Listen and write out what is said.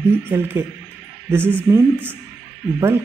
BLK. This is means bulk.